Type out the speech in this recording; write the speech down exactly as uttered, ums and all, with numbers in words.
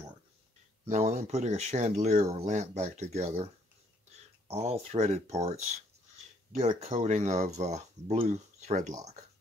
Now when I'm putting a chandelier or lamp back together, all threaded parts get a coating of uh, blue threadlock.